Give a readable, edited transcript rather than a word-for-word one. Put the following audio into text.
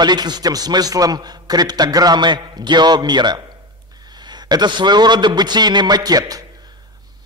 Символическим смыслом криптограммы геомира. Это своего рода бытийный макет.